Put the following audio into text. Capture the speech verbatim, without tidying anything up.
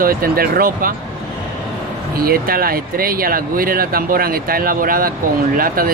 De tender ropa. Y esta, la estrella, la güira y la tambora, está elaborada con lata de